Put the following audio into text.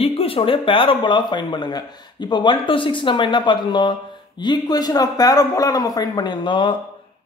ஈக்குவேஷனுடைய parabola find பண்ணுங்க. இப்போ 1 to 6 நம்ம என்ன பார்த்துருந்தோம்? Equation of parabola நம்ம ஃபைண்ட் பண்ணியிருந்தோம்.